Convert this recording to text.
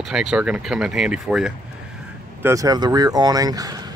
Tanks are going to come in handy for you. Does have the rear awning.